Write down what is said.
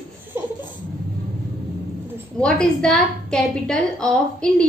What is the capital of India?